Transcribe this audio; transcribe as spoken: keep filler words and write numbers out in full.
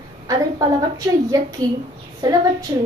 அதில் பலவற்றை இயக்கி சிலவற்றில்.